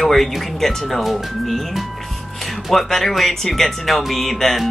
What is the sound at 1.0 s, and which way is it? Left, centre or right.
Speech, centre.